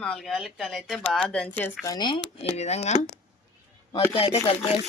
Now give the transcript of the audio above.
4 యాలక్కాయలు అయితే బాగా దంచేసుకొని ఈ విధంగా మొత్తం అయితే కలిపేసి.